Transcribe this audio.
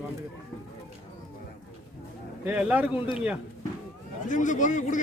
எல்லாருக்கும் உண்டுங்கய்யா. 5 நிமிஷம் பொறுங்க கொடுங்க.